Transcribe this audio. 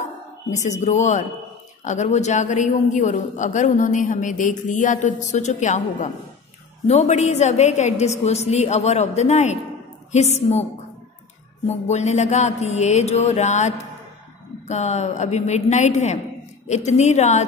Mrs Grover. अगर वो जाग रही होंगी और अगर उन्होंने हमें देख लिया तो सोचो क्या होगा। Nobody is awake at this ghostly hour of the night, hissed Mook. मुक बोलने लगा कि ये जो रात का अभी मिडनाइट है, इतनी रात।